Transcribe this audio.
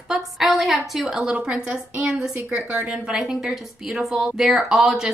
Books. I only have two, A Little Princess and The Secret Garden, but I think they're just beautiful. They're all just